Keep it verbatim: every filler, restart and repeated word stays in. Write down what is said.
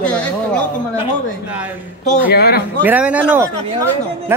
Este loco me dejó, ve. Todo. Mira, venano.